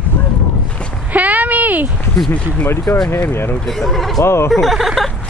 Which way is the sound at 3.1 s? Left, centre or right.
Left.